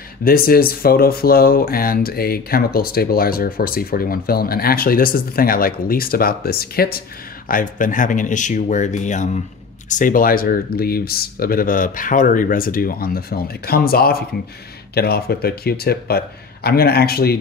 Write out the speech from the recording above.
This is PhotoFlow and a chemical stabilizer for C41 film. And actually, this is the thing I like least about this kit. I've been having an issue where the stabilizer leaves a bit of a powdery residue on the film. It comes off, you can get it off with a Q-tip, but I'm gonna actually